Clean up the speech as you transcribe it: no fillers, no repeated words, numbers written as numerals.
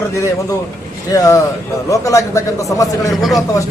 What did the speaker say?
ಇದೆ. ಒಂದು ಲೋಕಲ್ ಆಗಿರ್ತಕ್ಕಂಥ ಸಮಸ್ಯೆಗಳಿರ್ಬೋದು ಅಥವಾ.